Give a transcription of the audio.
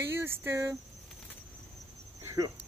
Used to.